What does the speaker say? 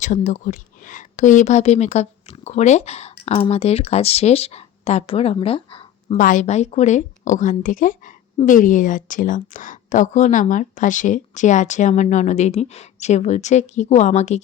পছন্দ করি। তো এভাবে মেকআপ করে আমাদের কাজ শেষ। তারপর আমরা বাই বাই করে ওখান থেকে বেরিয়ে যাচ্ছিলাম। তখন আমার পাশে যে আছে আমার ননদিনী, সে বলছে, কি গো, আমাকে।